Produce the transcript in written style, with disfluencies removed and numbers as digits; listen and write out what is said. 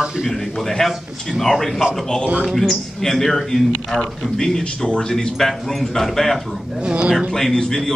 Community. Well, they have, excuse me, already popped up all over our community, and they're in our convenience stores in these back rooms by the bathroom. They're playing these video